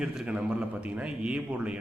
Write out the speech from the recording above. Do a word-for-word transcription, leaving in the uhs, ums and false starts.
எடுத்திருக்க நம்பரில் பார்த்தீங்கன்னா ஏ போர்டில்.